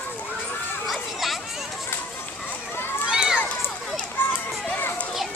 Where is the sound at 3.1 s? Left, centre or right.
Centre.